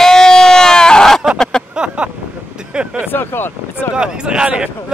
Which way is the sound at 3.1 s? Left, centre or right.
Left.